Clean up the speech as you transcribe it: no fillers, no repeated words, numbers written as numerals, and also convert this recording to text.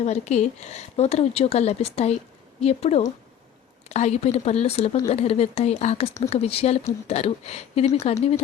వారికి నూతన ఉద్యోగాలు లభిస్తాయి. ఎప్పుడో ఆగిపోయిన పనులు సులభంగా నెరవేరుతాయి. ఆకస్మిక విజయాలు పొందుతారు. ఇది మీకు అన్ని విధాలు.